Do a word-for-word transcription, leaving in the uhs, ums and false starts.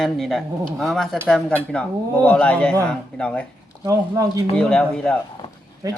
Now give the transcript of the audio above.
นี่แหละมามาแซ่บๆกันพี่น้องบ่เว้าหลายใหญ่หางพี่น้องเอ้ย เอาลองกิน หิวแล้วหิวแล้ว ไป